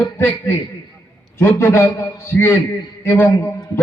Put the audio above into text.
প্রত্যেককে 14টা সিএল এবং।